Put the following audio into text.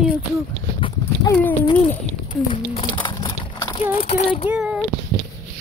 YouTube. I really mean it. Yeah.